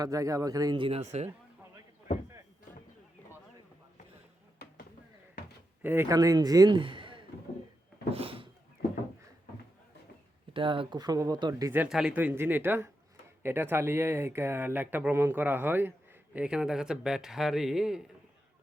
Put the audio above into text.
জায়গা, আবার এখানে ইঞ্জিন আছে। এখানে ইঞ্জিন, এটা খুব সম্ভবত ডিজেল চালিত ইঞ্জিন। এটা এটা চালিয়ে লেকটা ভ্রমণ করা হয়। এখানে দেখা যাচ্ছে ব্যাটারি।